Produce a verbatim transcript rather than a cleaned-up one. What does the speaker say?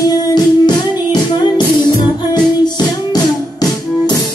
אני, מה אני, מה אני, מה אני שמה?